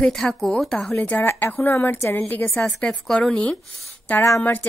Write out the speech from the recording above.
হয়ে থাকো, তাহলে যারা এখনও আমার চ্যানেলটিকে সাবস্ক্রাইব করোনি তারা আমার